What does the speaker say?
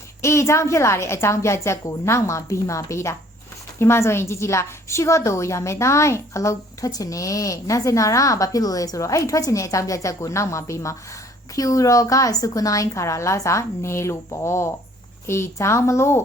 A ကြောင့်ဖြစ်လာတဲ့အကြောင်းပြချက်ကိုနောက်မှာ B မှာပေးတာ။ဒီမှာဆိုရင်ကြည့်ကြည့်လား仕事を辞めたいအလုပ်ထွက်ချင်တယ်နာစင်နာရာဘာဖြစ်လို့လဲဆိုတော့အဲ့ဒီထွက်ချင်တဲ့အကြောင်းပြချက်ကိုနောက်မှာပေးမှာ給料が少ないからလစာနည်းလို့ပေါ့။ A ကြောင့်မလို့။